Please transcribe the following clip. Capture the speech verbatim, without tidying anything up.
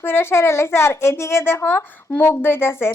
করে সেরে লাইছে। আর এদিকে দেখো মুখ ধুইতাছে।